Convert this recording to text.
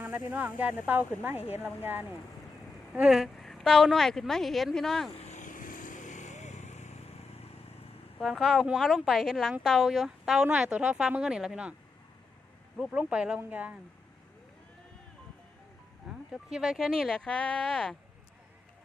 นะพี่น้องยานเต่าขึ้นมาให้เห็นแล้วบางยาเนี่ย เออเต่าหน่อยขึ้นมาให้เห็นพี่น้อง ตอนเขาเอาหัวลงไปเห็นหลังเต่าอยู่เต่าน้อยตัวเท่าฝ่ามือนี่แหละพี่น้อง รูปลงไปแล้วบางยาน เอาจบคลิปไว้แค่นี้แหละค่ะ